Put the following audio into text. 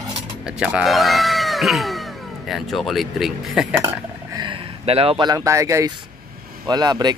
At saka ayan, chocolate drink. Dalawa pa lang tayo, guys. Wala, break.